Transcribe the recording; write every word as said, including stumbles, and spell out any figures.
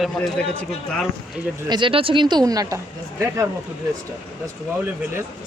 Dress দেখাচ্ছি, খুব দারুণ। এই যে ড্রেস, এই যে এটা হচ্ছে কিন্তু উন্নাটা। দেখার মতো ড্রেসটা, জাস্ট ওয়াও লেভেলের।